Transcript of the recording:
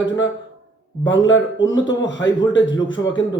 আলোচনা বাংলার অন্যতম হাই ভোল্টেজ লোকসভা কেন্দ্র।